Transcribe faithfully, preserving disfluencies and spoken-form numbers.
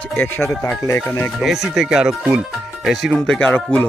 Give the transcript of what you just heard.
একসাথে থাকলে এখানে একদম এসি থেকে আরো কুল, এসি রুম থেকে আরো কুল।